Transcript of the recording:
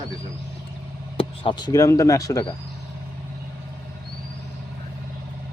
700 গ্রামের দাম 100 টাকা।